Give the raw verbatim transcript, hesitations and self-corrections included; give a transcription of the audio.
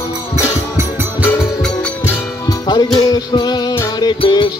Hare Krishna, Hare Krishna.